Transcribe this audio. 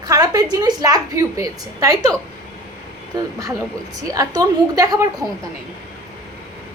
খারাপের জিনিস লাখ ভিউ পেয়েছে, তাই তো? তো ভালো বলছি। আর তোর মুখ দেখাবার ক্ষমতা নেই।